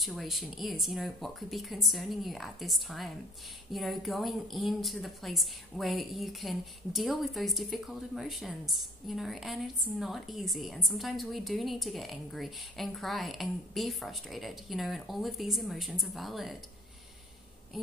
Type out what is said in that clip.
Situation is, what could be concerning you at this time, going into the place where you can deal with those difficult emotions, and it's not easy. And sometimes we do need to get angry and cry and be frustrated, and all of these emotions are valid.